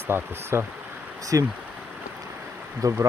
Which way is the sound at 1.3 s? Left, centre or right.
Right.